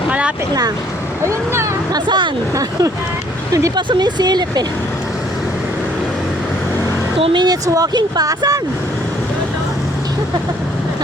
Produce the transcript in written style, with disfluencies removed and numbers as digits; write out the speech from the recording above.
Malapit na. Ayun na. Nasaan? Hindi pa sumisilip eh. 2 minutes walking pa. Asan?